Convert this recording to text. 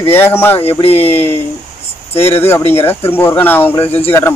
வேகமாக எப்படி செய்கிறது அப்படிங்கிறத திரும்ப ஒருக்கா நான் உங்களுக்கு செஞ்சு காட்டுறேன்.